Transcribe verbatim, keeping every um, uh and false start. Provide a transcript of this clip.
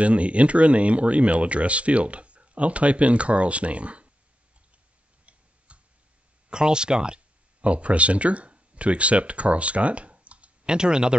In the Enter a Name or Email Address field. I'll type in Carl's name. Carl Scott. I'll press Enter to accept Carl Scott. Enter another.